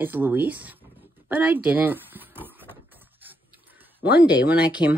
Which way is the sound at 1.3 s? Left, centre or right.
Centre.